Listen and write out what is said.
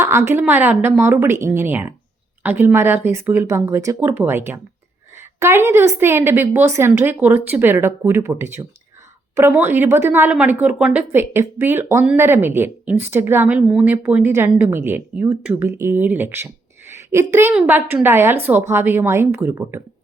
അഖിൽ മാരാറിന്റെ മറുപടി ഇങ്ങനെയാണ്. അഖിൽ മാരാർ ഫേസ്ബുക്കിൽ പങ്കുവച്ച കുറിപ്പ് വായിക്കാം. കഴിഞ്ഞ ദിവസത്തെ എന്റെ big boss entry കുറച്ചു പേരുടെ കുരു പൊട്ടിച്ചു. പ്രൊമോ 24 മണിക്കൂർ കൊണ്ട് FBയിൽ 1.5 മില്യൺ, ഇൻസ്റ്റഗ്രാമിൽ 3.2 മില്യൺ, യൂട്യൂബിൽ 7 ലക്ഷം. ഇത്രയും ഇമ്പാക്റ്റ് ഉണ്ടായാൽ സ്വാഭാവികമായും കുരുപൊട്ടും.